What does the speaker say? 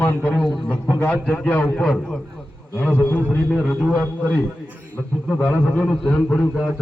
કર્યું. લગભગ આ જ જગ્યા ઉપર ધારાસભ્યશ્રીને રજૂઆત કરી. લગભગ તો ધારાસભ્યનું ધ્યાન પડ્યું કે આ.